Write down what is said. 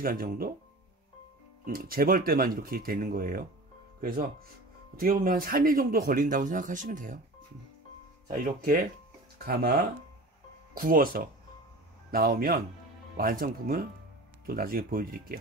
시간 정도? 재벌 때만 이렇게 되는 거예요. 그래서 어떻게 보면 한 3일 정도 걸린다고 생각하시면 돼요. 자, 이렇게 가마 구워서 나오면 완성품을 또 나중에 보여드릴게요.